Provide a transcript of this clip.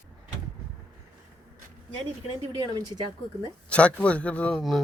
ഞാൻ ഇരിക്കണേന്റെ ഇവിടെയാണോ മനുഷ്യ ചാക്ക് വെക്കുന്നത്? ചാക്ക് വെക്കുന്നത്.